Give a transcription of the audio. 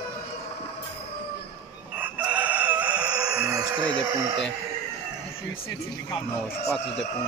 93 de puncte, 94 de puncte.